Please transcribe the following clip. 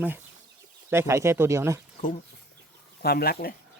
ไหม ได้ไข่แค่ตัวเดียวนะ คุ้ม ความรักนะ